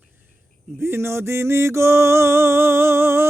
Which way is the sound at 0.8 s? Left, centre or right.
Right.